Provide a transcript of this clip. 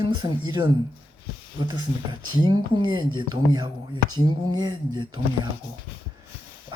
형성 1은 어떻습니까? 진궁에 이제 동의하고, 진궁에 이제 동의하고.